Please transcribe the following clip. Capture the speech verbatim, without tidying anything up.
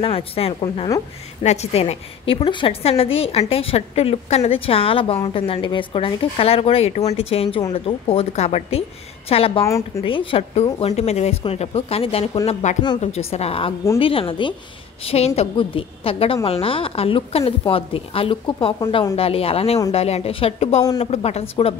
నచ్చుతాయి అనుకుంటున్నాను, నచ్చితేనే. ఇప్పుడు షర్ట్స్ అన్నది అంటే షర్ట్ లుక్ అన్నది చాలా బాగుంటుందండి వేసుకోవడానికి. కలర్ కూడా ఎటువంటి చేంజ్ ఉండదు, పోదు కాబట్టి చాలా బాగుంటుంది షర్టు ఒంటి మీద వేసుకునేటప్పుడు. కానీ దానికి ఉన్న బటన్ ఉంటుంది చూసారా, ఆ గుండీలు అన్నది షైన్ తగ్గుద్ది. తగ్గడం వలన ఆ లుక్ అన్నది పోద్ది. ఆ లుక్ పోకుండా ఉండాలి, అలానే ఉండాలి అంటే షర్టు బాగున్నప్పుడు బటన్స్ కూడా.